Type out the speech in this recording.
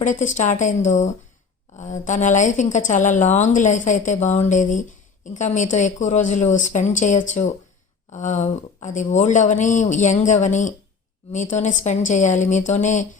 ఎప్పుడైతే స్టార్ట్ అయిందో తన లైఫ్ ఇంకా చాలా లాంగ్ లైఫ్ అయితే బాగుండేది, ఇంకా మీతో ఎక్కువ రోజులు స్పెండ్ చేయొచ్చు, అది ఓల్డ్ అవని యంగ్ అవని మీతోనే స్పెండ్ చేయాలి, మీతోనే.